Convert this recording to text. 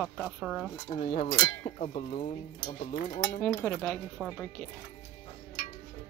Fucked up for real. And then you have a balloon ornament. Let me put it back before I break it.